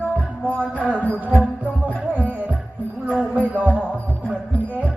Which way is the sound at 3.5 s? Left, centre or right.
Right.